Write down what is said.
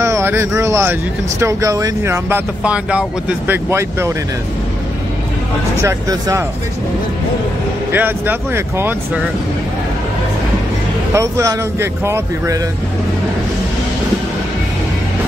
Oh, I didn't realize you can still go in here. I'm about to find out what this big white building is. Let's check this out. Yeah, it's definitely a concert. Hopefully I don't get copyrighted.